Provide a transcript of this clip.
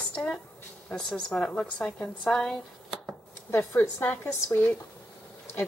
This is what it looks like inside. The fruit snack is sweet.